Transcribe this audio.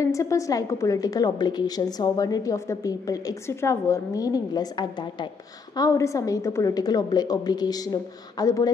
Principles like political obligation, sovereignty of the people, etcetera were meaningless at that time. ആ ഒരു സമയത്ത് political ഒബ്ലിഗേഷനും അതുപോലെ.